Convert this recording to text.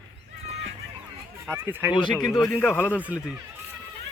আজকে কৌশিক কিন্তু ওই দিনটা ভালো ধরছিলি তুই।